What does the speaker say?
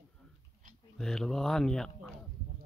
Vè la Baugna.